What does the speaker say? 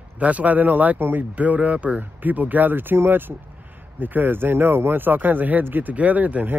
That's why they don't like when we build up or people gather too much, because they know once all kinds of heads get together, then hey,